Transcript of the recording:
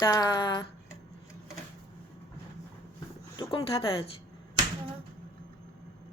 뚜껑 닫아야지. 응.